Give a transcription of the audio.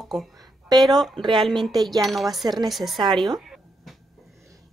Pero realmente ya no va a ser necesario.